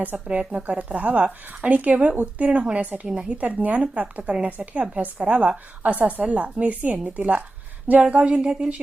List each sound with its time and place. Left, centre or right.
0.3 s a woman's voice: right
8.3 s speech: centre